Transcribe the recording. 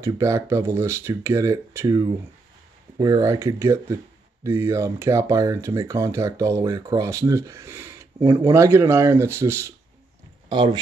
To backbevel this to get it to where I could get the cap iron to make contact all the way across. And this, when I get an iron that's this out of